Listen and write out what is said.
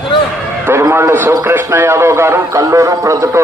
పెరుమాళ్ళు శివకృష్ణ యాదవ్ గారు, కల్లూరు, ప్రొద్దుటూరు.